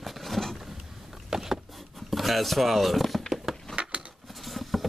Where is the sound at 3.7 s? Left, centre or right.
Right.